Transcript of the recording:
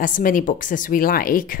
as many books as we like.